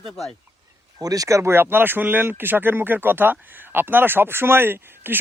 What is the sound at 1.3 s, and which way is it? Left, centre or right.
Speech, right.